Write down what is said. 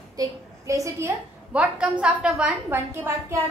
Take, place it here. What comes after 1? 1 के बाद क्या?